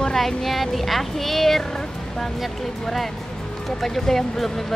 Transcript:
Liburannya di akhir banget liburan. Siapa juga yang belum liburan?